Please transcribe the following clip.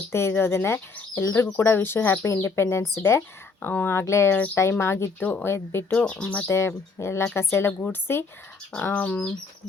ಇರೋದೇನೆ. ಎಲ್ರಿಗೂ ಕೂಡ wish happy Independence Day. ಆಗಲೇ ಟೈಮ್ ಆಗಿತ್ತು, ಎದ್ಬಿಟ್ಟು ಮತ್ತು ಎಲ್ಲ ಕಸ ಎಲ್ಲ ಗುಡಿಸಿ.